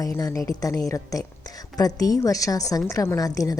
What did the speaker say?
ಪಯಣ ನಡೀತಾನೆ ಇರುತ್ತೆ. ಪ್ರತಿ ವರ್ಷ ಸಂಕ್ರಮಣ ದಿನದ.